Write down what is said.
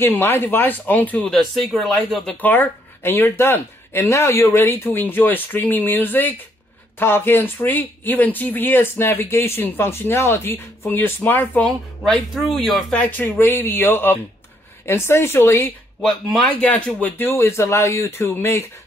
My device onto the cigarette light of the car, and you're done. And now you're ready to enjoy streaming music, talk hands-free, even GPS navigation functionality from your smartphone right through your factory radio. Essentially, what MyGadget would do is allow you to make